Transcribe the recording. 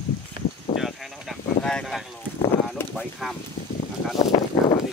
ចាខាងនោះដាំ ស្រែកន្លះគីឡូ អានោះ8ខាំអាខាងនោះ8ខាំអានេះ។